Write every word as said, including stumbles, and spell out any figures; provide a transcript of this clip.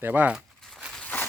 แต่ว่า